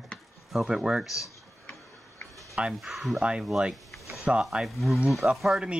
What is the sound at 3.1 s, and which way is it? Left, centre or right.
Speech, centre.